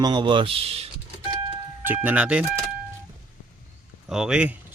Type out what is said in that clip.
Mga boss, check na natin. Okay.